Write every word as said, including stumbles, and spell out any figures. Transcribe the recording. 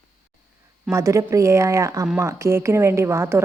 മധുരപ്രിയയായ അമ്മ കേക്കിനു വേണ്ടി വാ തുറ.